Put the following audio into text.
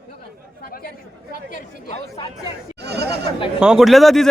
हा, कुठल्या जातीचं?